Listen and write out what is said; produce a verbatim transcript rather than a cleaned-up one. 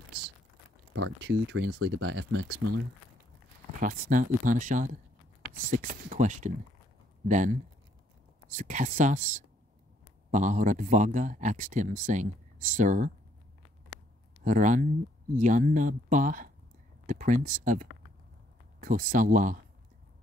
Part two, translated by F. Max Miller. Prasna Upanishad, sixth question. Then Sukesas Bharadvaja asked him, saying, Sir, Hiranyanabha, the prince of Kosala,